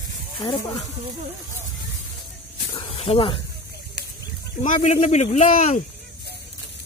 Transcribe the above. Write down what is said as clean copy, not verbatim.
Ano pa? Tama. Mga bilog na bilog lang.